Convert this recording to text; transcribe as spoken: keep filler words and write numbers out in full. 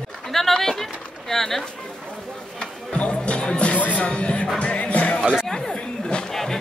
Sind da noch welche? Ja, ne? Alles.